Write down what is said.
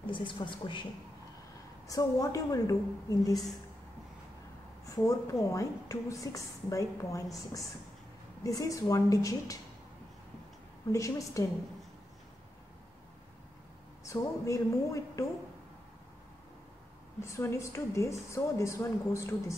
This is first question. So what you will do in this 4.26 by 0.6. This is one digit. One digit is 10. So we'll move it to this one is to this. So this one goes to this.